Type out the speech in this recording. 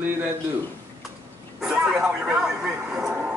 Leave that dude. Just look at how you really leave me.